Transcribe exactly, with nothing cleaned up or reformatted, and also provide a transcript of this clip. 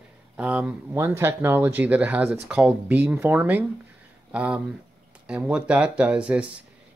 Um, one technology that it has, it's called beamforming. Um, and what that does is